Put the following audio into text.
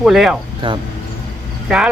พูดแล้ว ครับ กา